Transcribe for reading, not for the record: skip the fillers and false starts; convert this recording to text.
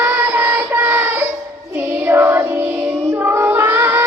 আকাশ চিরদিন তোমার।